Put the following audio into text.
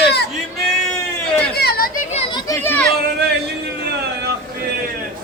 20. Hadi gel, hadi gel, hadi 2 kilo arana 50 lira. Yaktı.